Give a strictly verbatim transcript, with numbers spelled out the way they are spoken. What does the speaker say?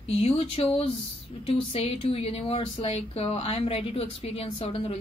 You chose to say to universe like, uh, I am ready to experience certain